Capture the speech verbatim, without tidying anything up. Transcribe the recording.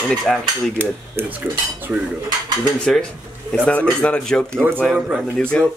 And it's actually good. It's good. It's really good. You're being serious? It's not. It's not a joke that you play No, it's not a prank. on, on the new guy? It's not.